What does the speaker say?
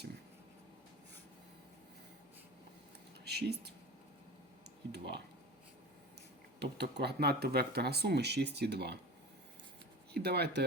6 і 2. Тобто координати вектора суми 6 і 2. І давайте.